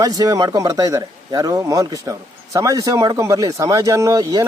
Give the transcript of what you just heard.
ಸೇವೆ ಮಾಡ್ಕೊಂಡ್ ಬರ್ತಾ ಇದ್ದಾರೆ. ಯಾರು? ಮೋಹನ್ ಕೃಷ್ಣ ಅವರು ಸಮಾಜ ಸೇವೆ ಮಾಡ್ಕೊಂಡ್ ಬರ್ಲಿ. ಸಮಾಜ ಅನ್ನೋ ಏನು.